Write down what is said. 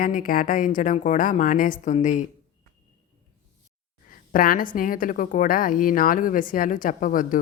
కేటాయించడం కూడా మానేస్తుంది. ప్రాణ స్నేహితులకు కూడా ఈ 4 విషయాలు చెప్పవద్దు.